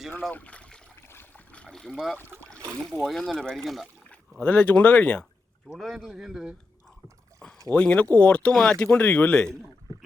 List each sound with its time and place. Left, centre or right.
0.3 s speech: centre
1.0 s a sound: left
1.5 s speech: centre
4.1 s speech: centre
5.6 s speech: centre
7.7 s speech: centre